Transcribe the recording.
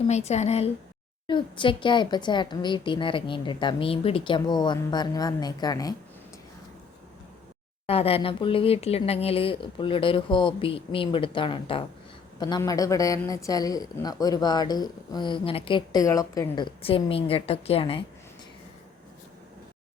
My channel. ഉച്ചയ്ക്കായപ്പോൾ ചേട്ടൻ വീട്ടിൽ നിന്ന് ഇറങ്ങിയിട്ടുണ്ട് കേട്ടോ. മീൻ പിടിക്കാൻ പോവാന്നും പറഞ്ഞ് വന്നേക്കാണേ. സാധാരണ പുള്ളി വീട്ടിലുണ്ടെങ്കിൽ പുള്ളിയുടെ ഒരു ഹോബി മീൻ പിടുത്തമാണ് കേട്ടോ. അപ്പം നമ്മുടെ ഇവിടെ എന്ന് വെച്ചാൽ ഒരുപാട് ഇങ്ങനെ കെട്ടുകളൊക്കെ ഉണ്ട്, ചെമ്മീൻ കെട്ടൊക്കെയാണ്.